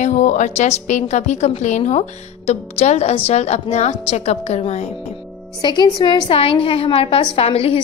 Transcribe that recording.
हो और chest pain का भी कंप्लेन हो तो जल्द अज जल्द अपना चेकअप करवाएं। Second severe sign है हमारे पास फैमिली।